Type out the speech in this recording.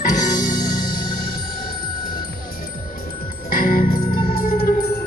(no speech)